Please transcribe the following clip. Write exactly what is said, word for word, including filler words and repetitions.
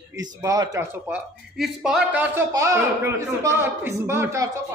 इस बार चार सौ पार, इस बार चार सौ पार, इस बार, इस बार चार सौ पार।